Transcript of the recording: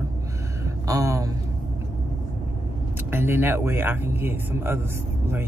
And then that way I can get some other like